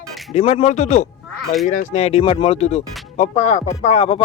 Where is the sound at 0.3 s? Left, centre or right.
Left.